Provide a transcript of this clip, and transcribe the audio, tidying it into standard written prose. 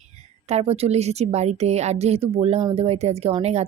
তারপর চলে এসেছি বাড়িতে। আর যেহেতু বললাম আমাদের বাড়িতে আজকে অনেক।